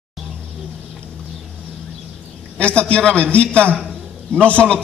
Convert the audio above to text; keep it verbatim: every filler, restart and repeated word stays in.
Esta tierra bendita no solo